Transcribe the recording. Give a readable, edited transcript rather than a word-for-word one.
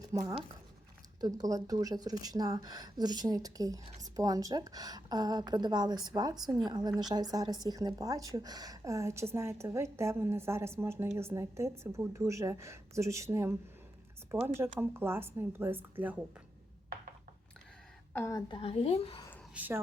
MAC. Тут була дуже зручний такий спонжик. Продавались в Ватсоні, але, на жаль, зараз їх не бачу. Чи знаєте ви, де вони зараз можна їх знайти? Це був дуже зручним спонжиком, класний блиск для губ. Далі ще